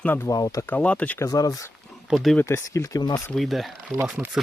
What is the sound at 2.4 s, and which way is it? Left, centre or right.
Speech, left.